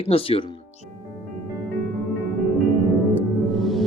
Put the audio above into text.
Nasıl yorumlanır?